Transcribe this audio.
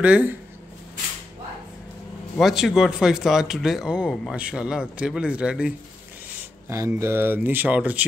Today? What you got for iftar today? Oh, mashallah, table is ready. And Nisha ordered.